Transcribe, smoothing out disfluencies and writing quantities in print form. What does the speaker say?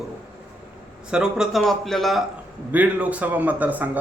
सर्वप्रथम आपल्याला बीड लोकसभा मतदारसंघात.